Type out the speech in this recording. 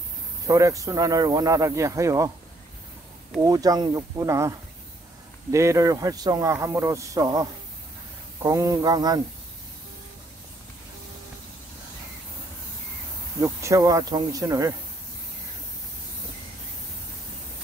혈액순환을 원활하게 하여 오장육부나 뇌를 활성화함으로써 건강한 육체와 정신을.